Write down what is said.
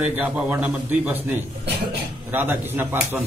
गापा ward number 2 बस्ने राधाकृष्ण पासवान।